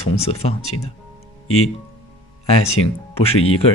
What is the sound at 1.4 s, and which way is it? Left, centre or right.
Speech, left.